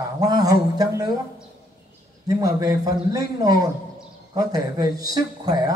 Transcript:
Hoa hậu chăng nữa, nhưng mà về phần linh hồn, có thể về sức khỏe.